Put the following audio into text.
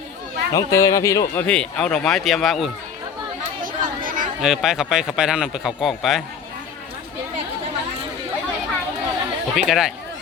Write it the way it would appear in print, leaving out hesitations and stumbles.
น้องเตยมาพี่ลูก มาพี่ เอาดอกไม้เตรียมวาง อุ้ย ไป เข้าไป เข้าไปทางนั้น ไปเข้ากล้องไป บ่ปิดก็ได้